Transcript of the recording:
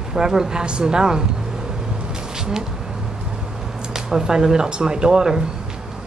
Forever and pass them down. Yeah. Or if I lend it out to my daughter.